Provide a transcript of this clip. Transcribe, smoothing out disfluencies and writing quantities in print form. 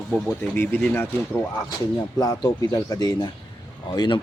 Magbobote, bibili natin yung through axle niya, plato, pedal, kadena. O, yun ang